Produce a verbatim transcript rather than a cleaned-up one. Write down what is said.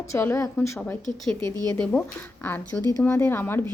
চলো এখন সবাইকে খেতে দিয়ে দেব। আর যদি তোমাদের আমার।